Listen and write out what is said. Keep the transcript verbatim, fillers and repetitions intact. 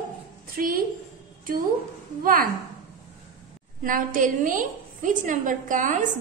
Three, two, one. Now tell me which number comes.